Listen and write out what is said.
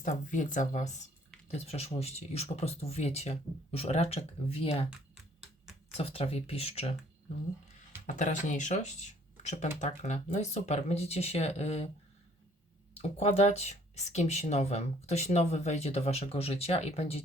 Ta wiedza was, to jest przeszłości. Już po prostu wiecie. Już raczek wie, co w trawie piszczy. A teraźniejszość? Trzy pentakle. No i super. Będziecie się układać z kimś nowym. Ktoś nowy wejdzie do waszego życia i będzie.